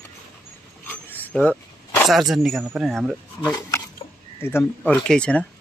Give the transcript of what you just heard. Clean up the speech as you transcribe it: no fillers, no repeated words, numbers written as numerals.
सो charger निकाल्नु पऱ्यो नि हाम्रो। एकदम अरू केही छैन।